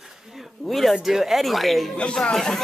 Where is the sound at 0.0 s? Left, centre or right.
Centre.